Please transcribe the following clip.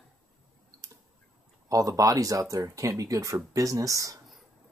All the bodies out there can't be good for business.